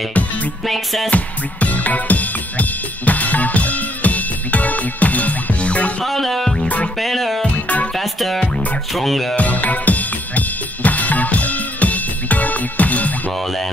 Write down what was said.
Makes us harder, better, faster, stronger. More than.